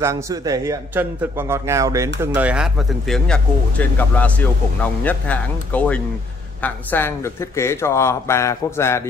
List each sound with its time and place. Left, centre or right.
0.0 s a man's voice: centre